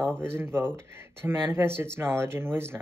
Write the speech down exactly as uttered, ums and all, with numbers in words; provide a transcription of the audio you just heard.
Is invoked to manifest its knowledge and wisdom.